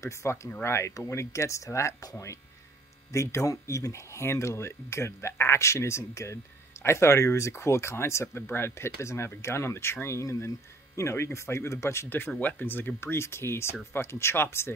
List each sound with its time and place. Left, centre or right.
0.0 s speech: left
12.4 s speech: left